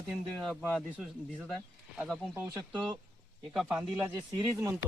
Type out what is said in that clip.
दिसत आहे. आज आपण पाहू शकतो एका फांदीला जे सिरीज म्हणतो.